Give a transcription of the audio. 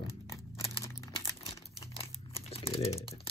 Let's get it.